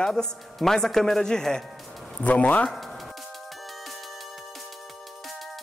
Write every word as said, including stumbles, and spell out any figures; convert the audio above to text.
Mais a câmera de ré. Vamos lá?